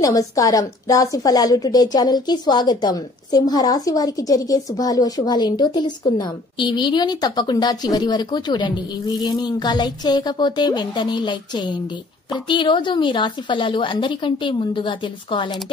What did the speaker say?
నమస్కారం. రాశి ఫలాలు టుడే ఛానల్ కి స్వాగతం. సింహరాశి వారికి జరిగే శుభాలు అశుభాలు ఏంటో తెలుసుకుందాం. ఈ వీడియోని తప్పకుండా చివరి వరకు చూడండి. ఈ వీడియోని ఇంకా లైక్ చేయకపోతే వెంటనే లైక్ చేయండి. ప్రతిరోజు మీ రాశి ఫలాలు అందరికంటే ముందుగా తెలుసుకోవాలంటే